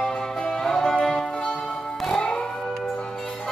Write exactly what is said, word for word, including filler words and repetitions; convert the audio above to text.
(no speech)